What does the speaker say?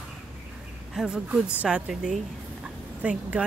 Have a good Saturday. Thank God.